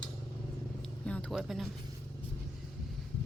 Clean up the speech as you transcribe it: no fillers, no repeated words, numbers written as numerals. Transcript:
เอาถ้วยไปนำ.